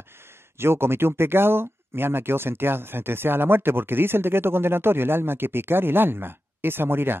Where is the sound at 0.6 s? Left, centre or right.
Right.